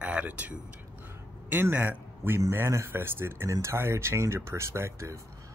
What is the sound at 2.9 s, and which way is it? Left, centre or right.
A man's voice, right.